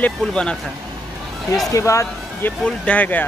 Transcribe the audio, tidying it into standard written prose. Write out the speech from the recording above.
पुल बना था, फिर इसके बाद ये पुल ढह गया।